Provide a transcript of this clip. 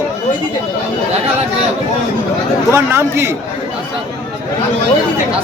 তোমার নাম কি?